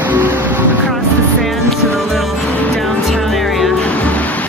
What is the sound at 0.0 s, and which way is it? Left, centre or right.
Music, right.